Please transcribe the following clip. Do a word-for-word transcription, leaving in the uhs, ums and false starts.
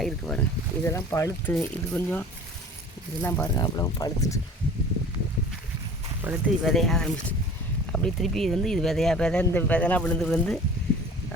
இருக்கு பாருங்க. இதெல்லாம் பழுத்து, இது கொஞ்சம் இதெல்லாம் பாருங்கள், அவ்வளோ பழுத்துட்டு பழுத்து விதைய ஆரம்பிச்சிட்டு அப்படியே திருப்பி இது வந்து இது விதையா விதை இந்த விதைலாம் விழுந்து விழுந்து.